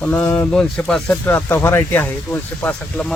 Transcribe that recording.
पण 265 आता व्हरायटी आहे. 265ला.